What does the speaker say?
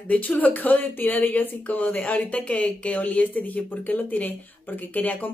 De hecho lo acabo de tirar y yo así como de, ahorita que olí este dije, ¿por qué lo tiré? Porque quería